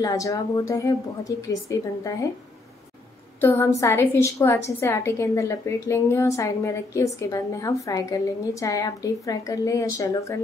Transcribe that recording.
लाजवाब होता है, बहुत ही क्रिस्पी बनता है। तो हम सारे फिश को अच्छे से आटे के अंदर लपेट लेंगे और साइड में रख के उसके बाद में हम फ्राई कर लेंगे। चाहे आप डीप फ्राई कर लें या शैलो कर।